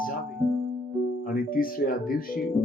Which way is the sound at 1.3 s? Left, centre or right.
Left.